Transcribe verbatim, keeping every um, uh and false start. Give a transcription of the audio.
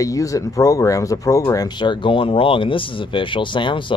Use it in programs, the programs start going wrong, and this is official Samsung.